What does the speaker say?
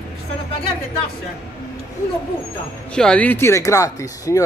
Si fanno pagare le tasse. Uno butta. Signora, il ritiro è gratis, signora.